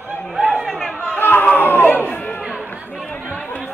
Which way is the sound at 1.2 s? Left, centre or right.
Left.